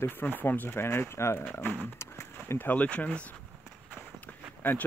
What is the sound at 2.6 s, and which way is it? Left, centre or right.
Speech, left.